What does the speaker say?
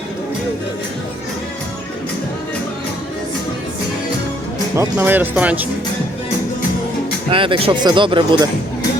От новий ресторанчик. А якщо все добре буде.